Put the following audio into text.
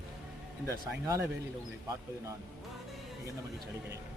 இந்த சாயங்கால வேளையில் உங்களை பார்ப்பது நான் மிகுந்த மகிழ்ச்சி அடைகிறேன்.